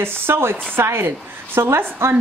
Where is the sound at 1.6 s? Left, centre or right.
Right.